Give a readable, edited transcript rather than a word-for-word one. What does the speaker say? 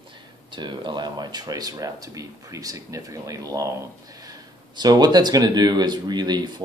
to allow my trace route to be pretty significantly long. So what that's going to do is really